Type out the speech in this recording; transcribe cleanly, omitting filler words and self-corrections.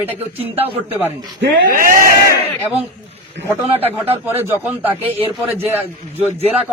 এটা কেউ চিন্তাও করতে পারেনি। এবং ঘটনাটা ঘটার পরে যখন তাকে এরপরে জেরা।